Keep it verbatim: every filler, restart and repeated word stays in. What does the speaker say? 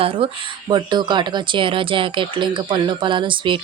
బొట్టు, కాటుక, చీర, జాకెట్లు, ఇంకా పళ్ళు పొలాలు, స్వీట్.